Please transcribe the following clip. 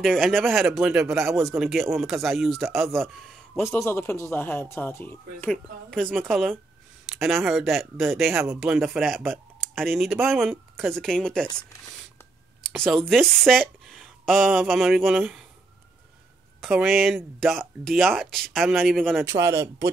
I never had a blender, but I was going to get one because I used the other. What's those other pencils I have, Tati? Prismacolor. And I heard that they have a blender for that, but I didn't need to buy one because it came with this. So this set of, I'm not even going to, Caran d'Ache. I'm not even going to try to butcher.